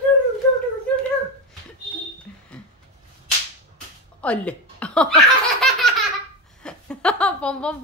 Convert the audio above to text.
अल्ले। पम पम।